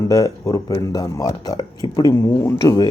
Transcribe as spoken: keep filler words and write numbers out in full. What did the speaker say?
ஒரு பெண்தான் மார்த்தாள். இப்படி மூன்று பேர்.